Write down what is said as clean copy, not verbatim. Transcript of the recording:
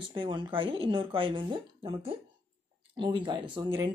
By one coil, இன்னொரு coil வந்து நமக்கு moving coil. So இங்கே ரெண்டு.